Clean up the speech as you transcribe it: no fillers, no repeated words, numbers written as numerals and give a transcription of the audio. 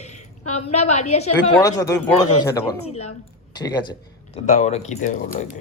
আমরা বাড়ি আসার তুমি পড়েছো সেটা বলো। ছিলাম। ঠিক আছে, তো দাও, ওরা কি দেবে বলো।